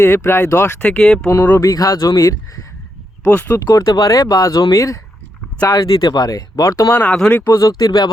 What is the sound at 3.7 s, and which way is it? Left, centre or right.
Speech, left.